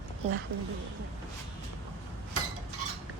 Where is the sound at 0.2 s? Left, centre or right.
Centre.